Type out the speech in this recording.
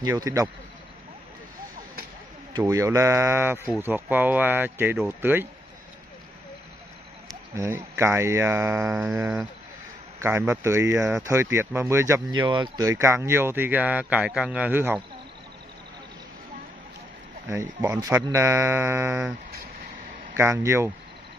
Nhiều thì độc. Chủ yếu là phụ thuộc vào chế độ tưới. Đấy, cái mà tưới thời tiết mà mưa dầm nhiều, tưới càng nhiều thì cái càng hư hỏng. Đấy, bón phân càng nhiều.